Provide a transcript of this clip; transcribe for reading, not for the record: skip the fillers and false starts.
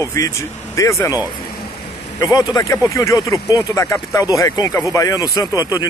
Covid-19. Eu volto daqui a pouquinho de outro ponto da capital do Recôncavo Baiano, Santo Antônio.